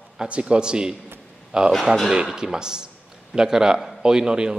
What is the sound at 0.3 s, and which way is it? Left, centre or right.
A man's voice, right.